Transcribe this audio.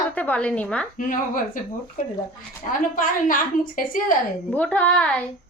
বলেনি মা। না, বলছে ভোট করে দাও, এখন পারে নাক মুখ শেষিয়ে যাবে। ভোট হয়।